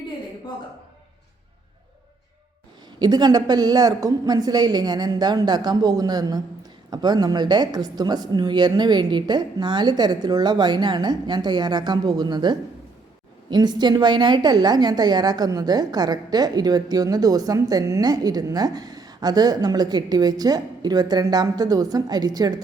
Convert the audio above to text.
വീഡിയോയിലേക്ക് പോകാം. ഇത് കണ്ടപ്പോൾ എല്ലാവർക്കും മനസ്സിലായില്ലേ ഞാൻ എന്താ ഉണ്ടാക്കാൻ പോകുന്നതെന്ന്? അപ്പോൾ നമ്മളുടെ ക്രിസ്തുമസ് ന്യൂ ഇയറിന് വേണ്ടിയിട്ട് 4 തരത്തിലുള്ള വൈനാണ് ഞാൻ തയ്യാറാക്കാൻ പോകുന്നത്. ഇൻസ്റ്റൻറ്റ് വൈനായിട്ടല്ല ഞാൻ തയ്യാറാക്കുന്നത്. കറക്റ്റ് 21 ദിവസം തന്നെ ഇരുന്ന് അത് നമ്മൾ കെട്ടിവെച്ച് 22-ാമത്തെ ദിവസം അരിച്ചെടുത്ത.